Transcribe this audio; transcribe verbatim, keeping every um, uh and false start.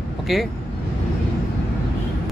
Okay.